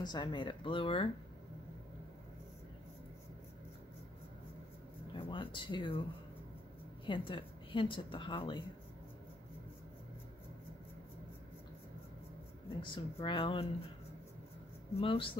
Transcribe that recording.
I made it bluer. But I want to hint at the holly. Putting some brown mostly.